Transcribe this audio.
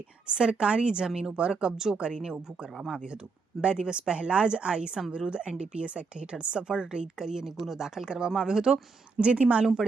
સરકારી જમીન ઉપર કબજો કરીને ઊભું કરવામાં આવ્યું હતું. 2 દિવસ પહેલા જ આ ઈસમ વિરુદ્ધ એનડીપીએસ એક્ટ હેઠળ સફળ રેડ કરી અને ગુનો દાખલ કરવામાં આવ્યો હતો, જેથી માલુમ પડે.